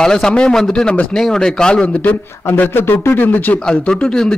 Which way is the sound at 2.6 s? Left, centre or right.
Left.